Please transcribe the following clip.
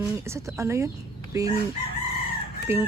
Ano yun? Ping.